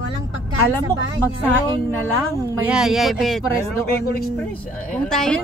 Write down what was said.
Walang pagkain sa Alam mo, bahay niya. Magsaing na lang. May Bicol Express doon. Meron Bicol Express. Kung tayo.